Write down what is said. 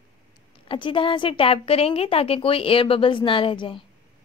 अच्छी तरह से टैप करेंगे ताकि कोई एयर बबल्स ना रह जाएं।